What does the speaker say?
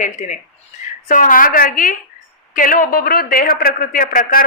ಹೇಳ್ತೀನಿ. ಸೊ ಹಾಗಾಗಿ ಕೆಲವೊಬ್ಬೊಬ್ರು ದೇಹ ಪ್ರಕೃತಿಯ ಪ್ರಕಾರ.